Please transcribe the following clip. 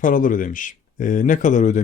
Paralar ödemiş. Ne kadar ödemiş?